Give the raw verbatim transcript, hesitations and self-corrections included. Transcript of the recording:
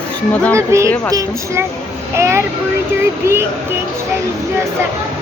Şu Madame Coco'ya Bunu büyük baktım. gençler, eğer bu videoyu büyük gençler izliyorsa.